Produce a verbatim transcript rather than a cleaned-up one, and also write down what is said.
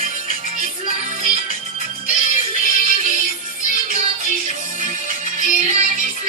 І смаки, ти милість, зимовий друг, ти радісний.